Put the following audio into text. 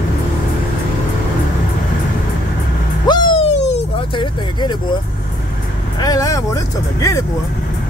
Woo! I tell you, this thing will get it, boy. I ain't lying, boy. This truck will get it, boy.